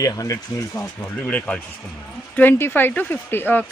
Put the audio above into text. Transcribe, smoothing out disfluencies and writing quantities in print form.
100 చున్నీలు కావాల్సిన వాళ్ళు video call చేసుకోండి. 25 to 50, okay.